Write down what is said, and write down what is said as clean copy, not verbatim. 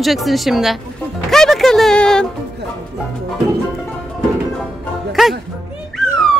Olacaksın şimdi. Kay bakalım. Kay.